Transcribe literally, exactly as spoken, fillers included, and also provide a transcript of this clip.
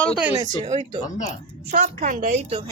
জল তো এনেছে, ওই তো সব ঠান্ডা, এই তো।